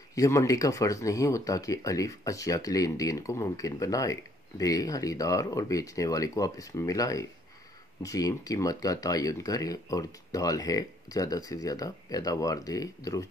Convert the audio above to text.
यह मंडी का फ़र्ज़ नहीं होता कि अलिफ अशिया के लेन देन को मुमकिन बनाए, बे खरीदार और बेचने वाले को आपस में मिलाए, जीम कीमत का तयन करे और दाल है ज़्यादा से ज़्यादा पैदावार दे। दुरुस्त।